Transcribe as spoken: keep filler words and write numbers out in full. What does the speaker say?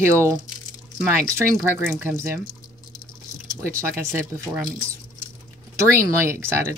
Till my Extreme program comes in, which, like I said before, I'm extremely excited.